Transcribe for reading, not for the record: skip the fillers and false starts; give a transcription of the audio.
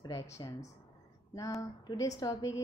Fractions. Now today's topic